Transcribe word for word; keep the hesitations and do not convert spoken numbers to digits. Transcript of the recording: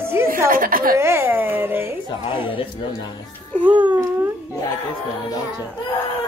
She's so pretty. So, oh yeah, that's real nice. You like this one, don't you?